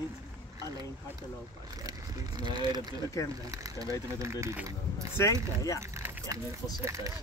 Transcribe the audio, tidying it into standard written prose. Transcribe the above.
Niet alleen hard te lopen als je ergens niet Nee, dat bekend bent. Kan je beter met een buddy doen dan. Zeker, ja. Kan in ieder geval zeggen.